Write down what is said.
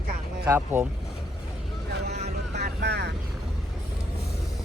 ครับผม แต่ว่ารถบัสมา